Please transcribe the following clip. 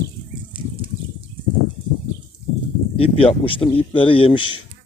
İp yapmıştım. İpleri yemiş.